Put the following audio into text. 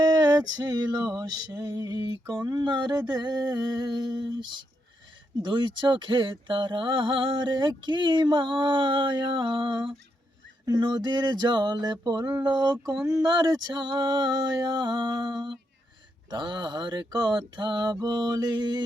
ছিল সেই কন্যার দেশ। দুই চোখে তারারে কি মায়া, নদীর জলে পড়ল কন্যার ছায়া। তাহার কথা বলি।